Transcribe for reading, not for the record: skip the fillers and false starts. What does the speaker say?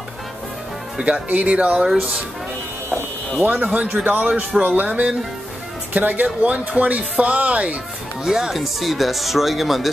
We got $80. $100 for a lemon. Can I get 125? Yeah. You can see the esrogim on this